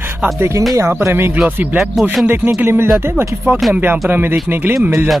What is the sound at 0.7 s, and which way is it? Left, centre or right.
Speech, right.